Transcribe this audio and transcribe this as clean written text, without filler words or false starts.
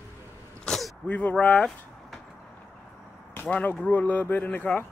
We've arrived. Ronald grew a little bit in the car.